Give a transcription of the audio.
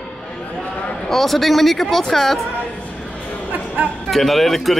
Oh, als dat ding maar niet kapot gaat. Ik ken dat hele kudde.